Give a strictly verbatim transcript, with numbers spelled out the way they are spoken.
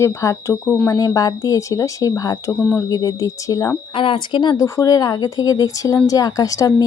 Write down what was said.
যে ভাতটুকু মানে বাদ দিয়েছিল সেই ভাতটুকু মুরগিদের দিচ্ছিলাম। আর আজকে না দুপুরের আগে থেকে দেখছিলাম যে আকাশটা।